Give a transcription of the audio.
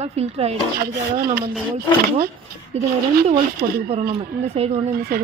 Filter ஆகிடும். அதுக்காக தான் நம்ம அந்த ஹோல்ஸ் போடுறோம். இதில் 2 ஹோல்ஸ் போட்டுக்க போகிறோம் நம்ம. இந்த சைடு ஒன்று, இந்த சைடு.